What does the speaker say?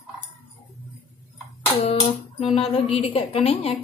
ᱛᱚ ᱱᱚᱣᱟ ᱫᱚ ᱜᱤᱰᱤ ᱠᱟᱜ ᱠᱟᱹᱱᱟᱹᱧ᱾